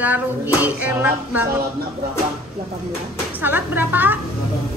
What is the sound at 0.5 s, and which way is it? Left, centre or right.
Music, centre.